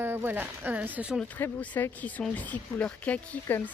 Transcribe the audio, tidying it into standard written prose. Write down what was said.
Voilà, ce sont de très beaux sacs qui sont aussi couleur kaki comme